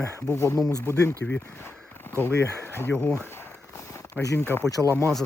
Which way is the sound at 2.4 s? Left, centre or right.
Right.